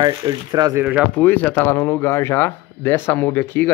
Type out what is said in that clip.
De traseiro eu já pus, já tá lá no lugar já dessa Mobi aqui, galera.